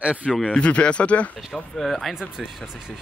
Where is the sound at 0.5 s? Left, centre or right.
Left.